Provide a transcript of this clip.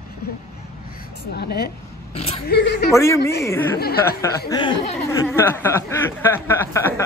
It's not it. What do you mean?